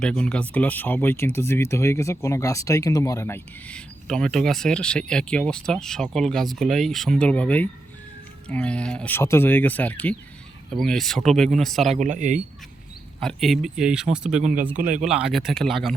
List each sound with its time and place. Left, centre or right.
0.0 s speech: centre
11.9 s speech: right
13.1 s speech: centre
14.8 s speech: right
15.0 s speech: centre